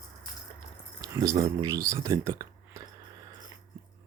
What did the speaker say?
Не знаю, може, за день так.